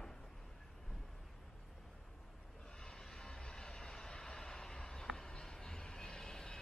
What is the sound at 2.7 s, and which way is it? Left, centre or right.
Train, centre.